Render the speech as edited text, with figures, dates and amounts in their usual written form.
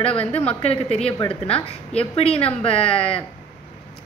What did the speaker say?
வந்து மக்களுக்கு தெரியப்படுத்தினா எப்படி நம்ம.